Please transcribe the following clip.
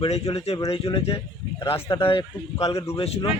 বেড়েই চলেছে, বেড়েই চলেছে। রাস্তাটা একটু কালকে ডুবেছিল।